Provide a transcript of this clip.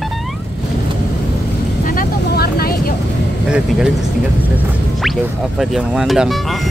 Mana tuh mewarnai yuk. Tinggalin, tinggal. Sejauh apa dia memandang?